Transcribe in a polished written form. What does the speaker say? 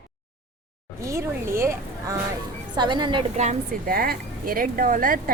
ಈರುಳ್ಳಿ 700 ಗ್ರಾಮ್ಸ್ ಇದೆ, $2.